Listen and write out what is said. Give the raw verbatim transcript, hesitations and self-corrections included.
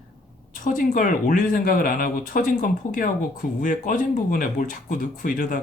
처진 걸 올릴 생각을 안 하고 처진 건 포기하고 그 위에 꺼진 부분에 뭘 자꾸 넣고 이러다가.